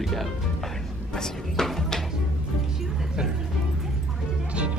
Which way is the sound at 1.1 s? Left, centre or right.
Centre.